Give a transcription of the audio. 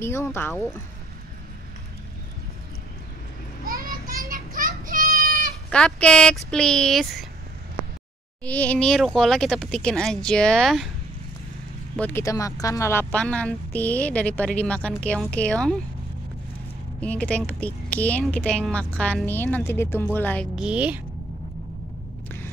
Bingung tahu. Cupcakes please. Ini rucola kita petikin aja buat kita makan lalapan nanti daripada dimakan keong-keong. Ini kita yang petikin, kita yang makanin, nanti ditumbuh lagi.